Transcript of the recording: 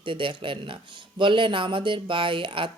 দেখলেন না। বললেন, আমাদের ভাই।